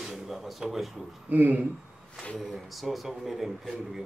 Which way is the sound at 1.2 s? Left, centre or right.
Right.